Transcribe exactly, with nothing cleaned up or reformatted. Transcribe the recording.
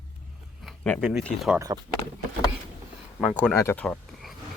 เนี่ยเป็นวิธีถอดครับ บางคนอาจจะถอด